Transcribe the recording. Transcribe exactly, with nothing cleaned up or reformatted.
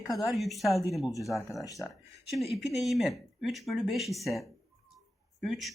Kadar yükseldiğini bulacağız arkadaşlar. Şimdi ipin eğimi üç bölü beş ise üç.